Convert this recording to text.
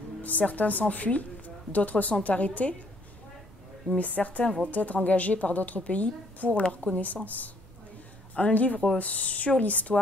Certains s'enfuient, d'autres sont arrêtés, mais certains vont être engagés par d'autres pays pour leur connaissance. Un livre sur l'histoire.